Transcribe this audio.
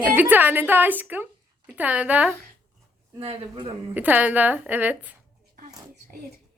Bir tane daha aşkım. Bir tane daha. Nerede, burada mı? Bir tane daha. Evet. Hayır, hayır.